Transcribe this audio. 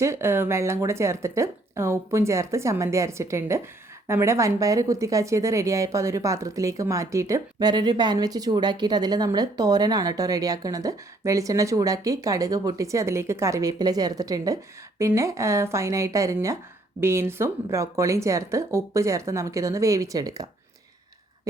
വെള്ളം കൂടെ ചേർത്തിട്ട് ഉപ്പും ചേർത്ത് ചമ്മന്തി അരച്ചിട്ടുണ്ട്. നമ്മുടെ വൻപയർ കുത്തിക്കാച്ചിയത് റെഡിയായപ്പോൾ അതൊരു പാത്രത്തിലേക്ക് മാറ്റിയിട്ട് വേറൊരു പാൻ വെച്ച് ചൂടാക്കിയിട്ട് അതിൽ നമ്മൾ തോരനാണ് കേട്ടോ റെഡിയാക്കുന്നത്. വെളിച്ചെണ്ണ ചൂടാക്കി കടുക് പൊട്ടിച്ച് അതിലേക്ക് കറിവേപ്പില ചേർത്തിട്ടുണ്ട്. പിന്നെ ഫൈനായിട്ട് അരിഞ്ഞ ബീൻസും ബ്രോക്കോളിയും ചേർത്ത് ഉപ്പ് ചേർത്ത് നമുക്കിതൊന്ന് വേവിച്ചെടുക്കാം.